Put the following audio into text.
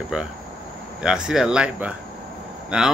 Bro. Y'all see that light, bro? Now,